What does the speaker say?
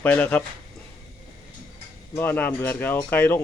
ไปแล้วครับ รอน้ำเดือดก็เอาไก่ลง